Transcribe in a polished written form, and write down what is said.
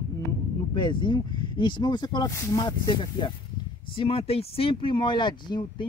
no pezinho. E em cima você coloca esses matos secos aqui, ó. Se mantém sempre molhadinho o tempo.